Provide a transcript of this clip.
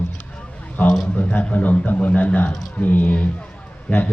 ของอำเภอธาตุพนมตำบลนาดาดมี ญาติ